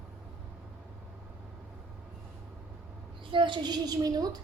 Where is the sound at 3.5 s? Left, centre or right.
Right.